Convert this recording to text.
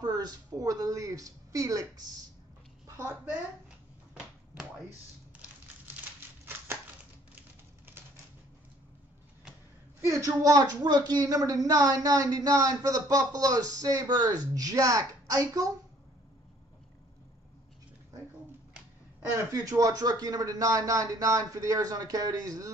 For the Leafs, Felix Potvin. Nice. Future Watch rookie number to 999 for the Buffalo Sabres, Jack Eichel. Jack Eichel. And a Future Watch rookie number to 999 for the Arizona Coyotes,